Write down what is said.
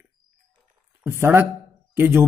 सड़क के जो।